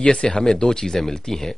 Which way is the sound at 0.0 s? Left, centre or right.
Left.